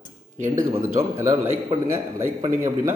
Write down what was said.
எண்டுக்கு வந்துட்டோம். எல்லோரும் லைக் பண்ணுங்கள். லைக் பண்ணீங்க அப்படின்னா.